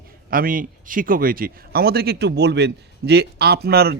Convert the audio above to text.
আমি শিক্ষক হয়েছি। আমাদেরকে একটু বলবেন যে আপনার